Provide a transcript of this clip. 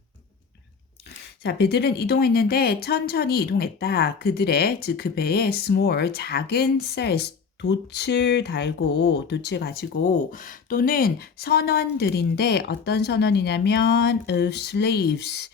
자, 배들은 이동했는데 천천히 이동했다. 그들의, 즉 그 배에 small, 작은 sails, 돛을 달고, 돛을 가지고 또는 선원들인데 어떤 선원이냐면 of slaves.